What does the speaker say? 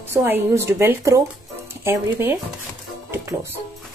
So I used Velcro everywhere to close.